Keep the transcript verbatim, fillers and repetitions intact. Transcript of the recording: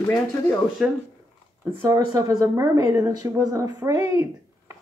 Ran to the ocean and saw herself as a mermaid, and then she wasn't afraid.